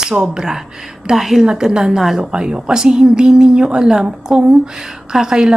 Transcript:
Sobra dahil nagnanalo kayo. Kasi hindi ninyo alam kung kakailan.